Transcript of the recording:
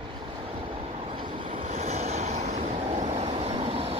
(no speech)